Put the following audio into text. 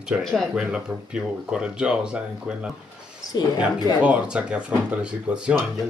Cioè quella più coraggiosa, in quella che ha più forza, che affronta le situazioni, gli